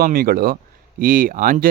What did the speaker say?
ಸ್ವಾಮಿಗಳು ಈ.